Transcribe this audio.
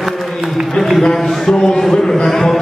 Nicky Van Straws, the winner of that.